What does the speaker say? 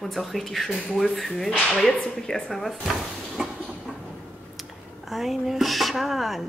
uns auch richtig schön wohlfühlen. Aber jetzt suche ich erstmal was. Eine Schale.